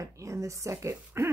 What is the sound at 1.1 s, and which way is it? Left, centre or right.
Owl, right.